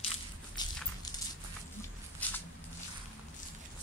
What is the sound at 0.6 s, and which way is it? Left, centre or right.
Walk, centre.